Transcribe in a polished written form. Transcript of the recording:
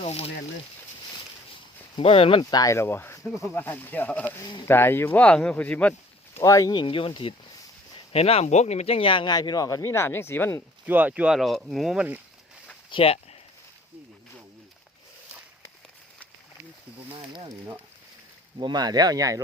เราบ่แล่นเลย บ่แม่นมันตายแล้วบ่ ประมาณเดียว ตายอยู่บ่เฮ้ย คนสิมาอ้อยหญิงอยู่มันสิให้น้ำบกนี่มันจังย่างง่ายพี่น้อง คันมีน้ำจังสีมันจั่วจั่วแล้วหนูมันแฉะ นี่ดิ บ่วงมัน มันสิบ่มาแล้วนี่เนาะ บ่มาแล้ว ใหญ่